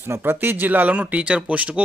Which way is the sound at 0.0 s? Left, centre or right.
Right.